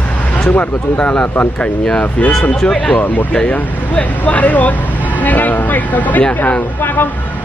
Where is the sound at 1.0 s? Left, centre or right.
Centre.